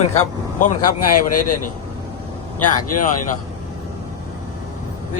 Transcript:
มันครับบ่มันครับง่ายบ่ได้เด้นี่ ยากอยู่เนาะนี่เนาะ